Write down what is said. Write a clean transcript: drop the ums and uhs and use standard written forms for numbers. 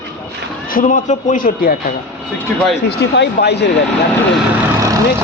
শুধুমাত্র 65,000 টাকা। 65। 65, 22-এর গাড়ি, আর কি বলবো। নেক্সট।